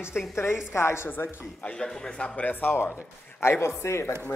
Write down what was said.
A gente tem três caixas aqui. A gente vai começar por essa ordem. Aí você vai começar.